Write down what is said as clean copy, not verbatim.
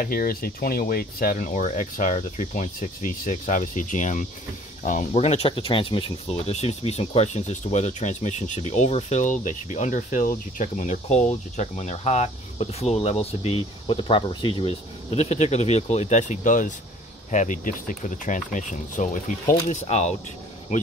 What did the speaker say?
Here is a 2008 Saturn Aura XR, the 3.6 V6, obviously GM. We're going to check the transmission fluid. There seems to be some questions as to whether transmission should be overfilled, they should be underfilled. You check them when they're cold, you check them when they're hot, what the fluid levels should be, what the proper procedure is. For this particular vehicle, it actually does have a dipstick for the transmission. So if we pull this out, we